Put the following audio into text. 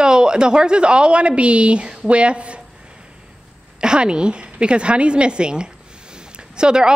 So the horses all want to be with Honey because Honey's missing. So they're all